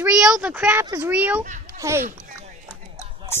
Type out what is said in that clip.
Real. The crap is real. Hey.